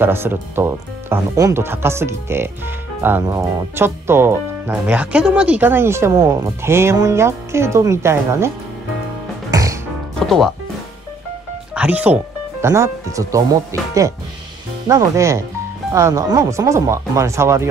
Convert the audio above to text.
からすると、温度高すぎて、ちょっと、やけどまでいかないにしても、低温やけどみたいなね、ことはありそうだなってずっと思っていて、なので、まあ、そもそもあまり触るよ。